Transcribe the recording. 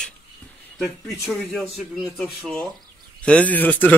Tak pičo, viděl jsi, že by mě to šlo? To jezdíš.